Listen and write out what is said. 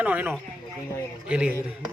เนาะนี่เนาะ เอเลียอยู่นี่